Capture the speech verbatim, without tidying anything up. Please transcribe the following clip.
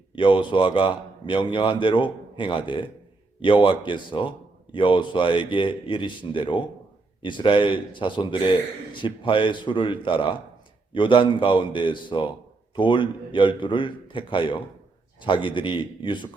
여호수아가 명령한 대로 행하되 여호와께서 여호수아에게 이르신 대로 이스라엘 자손들의 지파의 수를 따라 요단 가운데에서 돌 열두를 택하여 자기들이 유숙.